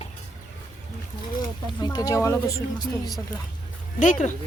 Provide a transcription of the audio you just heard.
इथं जेवायला बसून मस्त सगळं. दे इकडं.